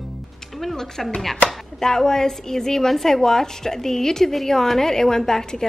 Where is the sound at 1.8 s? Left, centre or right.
Centre.